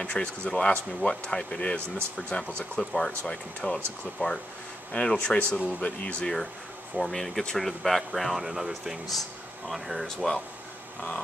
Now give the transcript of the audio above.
Trace because it'll ask me what type it is, and this, for example, is a clip art, so I can tell it's a clip art, and it'll trace it a little bit easier for me, and it gets rid of the background and other things on here as well.